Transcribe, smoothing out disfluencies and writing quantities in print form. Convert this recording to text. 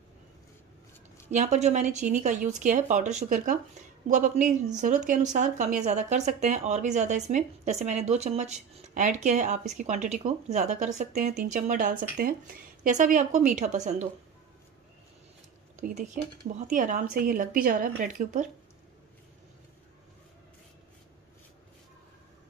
यहाँ पर जो मैंने चीनी का यूज़ किया है पाउडर शुगर का, वो आप अपनी ज़रूरत के अनुसार कम या ज़्यादा कर सकते हैं। और भी ज़्यादा इसमें, जैसे मैंने 2 चम्मच ऐड किया है, आप इसकी क्वांटिटी को ज़्यादा कर सकते हैं, 3 चम्मच डाल सकते हैं, जैसा भी आपको मीठा पसंद हो। तो ये देखिए बहुत ही आराम से ये लग भी जा रहा है ब्रेड के ऊपर।